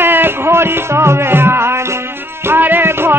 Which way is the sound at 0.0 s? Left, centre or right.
Right.